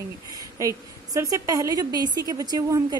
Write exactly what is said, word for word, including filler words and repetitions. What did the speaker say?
Right. सबसे पहले जो बेसिक है बच्चे वो हम।